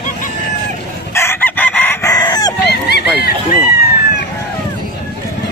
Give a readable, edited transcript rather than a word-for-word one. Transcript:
5.